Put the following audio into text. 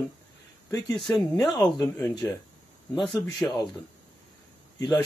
Peki sen ne aldın önce? Nasıl bir şey aldın? İlaç.